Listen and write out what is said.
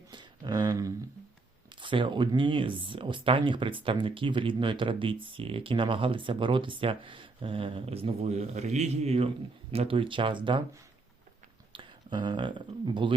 Це одні з останніх представників рідної традиції, які намагалися боротися з новою релігією на той час. Да? Були.